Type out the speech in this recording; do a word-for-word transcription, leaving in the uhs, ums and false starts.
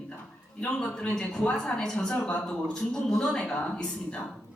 이런 것들은 이제 구화산의 전설과 또 중국 문헌에가 있습니다.